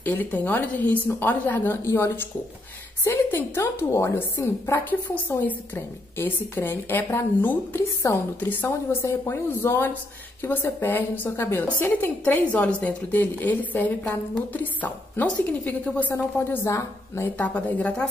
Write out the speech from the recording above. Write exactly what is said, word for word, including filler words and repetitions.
Ele tem óleo de rícino, óleo de argan e óleo de coco. Se ele tem tanto óleo assim, pra que função é esse creme? Esse creme é pra nutrição, nutrição onde você repõe os óleos que você perde no seu cabelo. Se ele tem três óleos dentro dele, ele serve pra nutrição. Não significa que você não pode usar na etapa da hidratação.